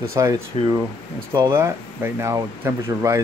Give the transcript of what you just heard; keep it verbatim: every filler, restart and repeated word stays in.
Decided to install that. Right now the temperature rises.